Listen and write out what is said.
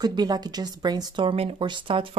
Could be like just brainstorming or start from.